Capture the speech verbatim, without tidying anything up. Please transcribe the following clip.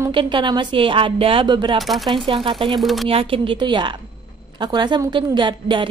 Mungkin karena masih ada beberapa fans yang katanya belum yakin gitu ya. Aku rasa mungkin nggak dari.